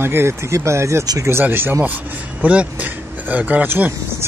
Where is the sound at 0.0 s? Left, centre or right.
Right.